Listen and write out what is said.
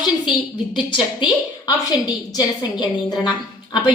Option C വിദ്യുത് ശക്തി, option D ജനസംഖ്യാ നിയന്ത്രണം. അപ്പൊ